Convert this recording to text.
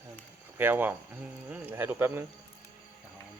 ผักแพรวพร้อม อื้อหือ เดี๋ยวให้ดูแป๊บนึง หอม